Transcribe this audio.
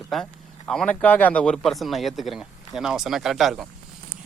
இருப்பேன். அவனுக்காக அந்த 1% நான் ஏற்றுக்கிறேங்க. ஏன்னா அவன் சொன்னால் கரெக்டாக இருக்கும்.